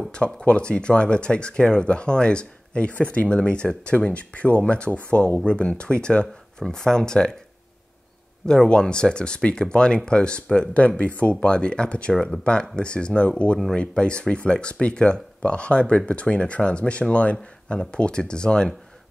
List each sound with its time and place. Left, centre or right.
0.1 s speech: centre
8.5 s speech: centre
12.1 s speech: centre
12.7 s speech: centre